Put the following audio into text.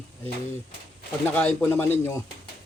Eh, pag nakain po naman ninyo,